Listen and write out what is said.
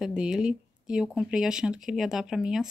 Dele e eu comprei achando que ele ia dar pra minha.